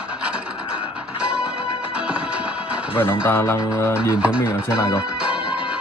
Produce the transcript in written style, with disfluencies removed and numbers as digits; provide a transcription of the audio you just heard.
Có vẻ là ông ta đang nhìn thấy mình ở trên này rồi.